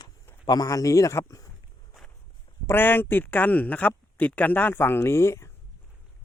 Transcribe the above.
ประมาณนี้นะครับ แปลงติดกันนะครับ ติดกันด้านฝั่งนี้